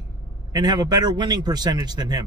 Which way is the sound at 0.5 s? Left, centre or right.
Centre.